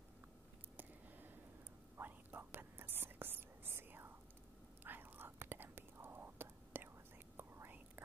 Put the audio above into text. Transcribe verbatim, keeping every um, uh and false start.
When he opened the sixth seal, I looked, and behold, there was a great